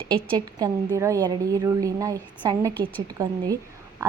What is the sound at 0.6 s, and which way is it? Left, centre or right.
Speech, centre.